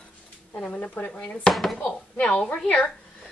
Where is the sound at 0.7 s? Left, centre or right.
Left.